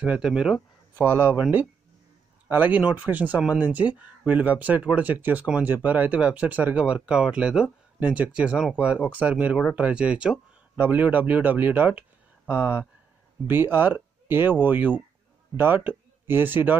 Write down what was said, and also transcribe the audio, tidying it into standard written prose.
అయితే మీరు ఫాలో అవ్వండి. అలాగే ఈ నోటిఫికేషన్ సంబంధించి వీళ్ళు వెబ్సైట్ కూడా చెక్ చేసుకోమని చెప్పారు. అయితే వెబ్సైట్ సరిగ్గా వర్క్ కావట్లేదు, నేను చెక్ చేశాను. ఒకసారి మీరు కూడా ట్రై చేయొచ్చు. www.braou.ac.